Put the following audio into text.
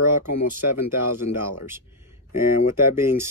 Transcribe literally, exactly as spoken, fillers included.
Truck, almost seven thousand dollars. And with that being